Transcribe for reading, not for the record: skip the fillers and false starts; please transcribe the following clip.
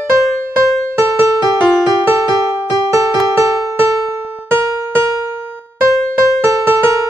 (no speech)